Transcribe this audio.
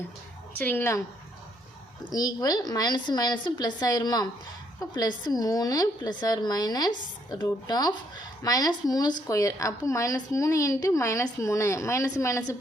சரிங்களா? Equal minus மைனஸும் plus ஆயிருமா? இப்போ plus 3 plus or minus root of minus 3 square. அப்போ minus 3 into minus 3, minus minus.